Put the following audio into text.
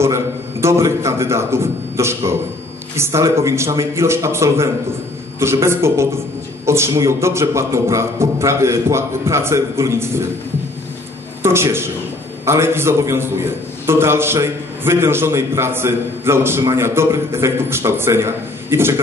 Dobrych kandydatów do szkoły. I stale powiększamy ilość absolwentów, którzy bez kłopotów otrzymują dobrze płatną pracę w górnictwie. To cieszy, ale i zobowiązuje do dalszej, wytężonej pracy dla utrzymania dobrych efektów kształcenia i przekazania.